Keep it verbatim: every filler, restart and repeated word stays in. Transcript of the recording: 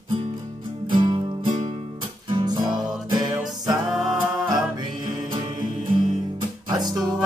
Só Deus sabe as tuas.